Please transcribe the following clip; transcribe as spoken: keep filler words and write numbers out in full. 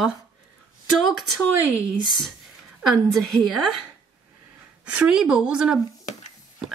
Dog toys under here. Three balls and a